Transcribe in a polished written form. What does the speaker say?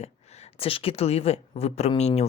Це шкідливе випромінювання.